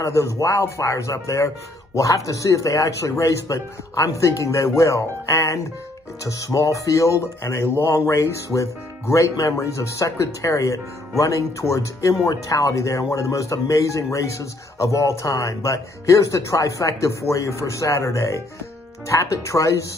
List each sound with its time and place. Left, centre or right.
0.1 s speech: left